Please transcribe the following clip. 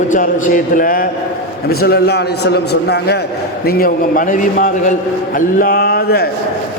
விபச்சார விஷயத்தில் நபி ஸல்லல்லாஹு அலைஹி வஸல்லம் சொன்னாங்க, நீங்கள் உங்கள் மனைவிமார்கள் அல்லாத